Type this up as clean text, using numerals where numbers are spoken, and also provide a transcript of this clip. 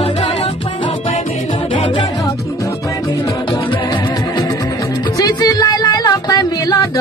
Lọ́pẹ́ mi lọ́dọ̀ rẹ. Lọ́pẹ́ mi lọ́dọ̀ rẹ. Títí láíláí lọ́pẹ́ mi lọ́dọ̀.